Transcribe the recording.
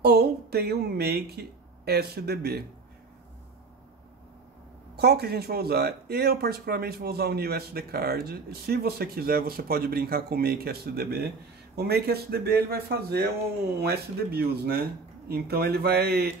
Ou tem o Make SDB. Qual que a gente vai usar? Eu particularmente vou usar o New SD Card. Se você quiser, você pode brincar com o Make SDB. O Make SDB ele vai fazer um SDBIOS, né? Então ele vai...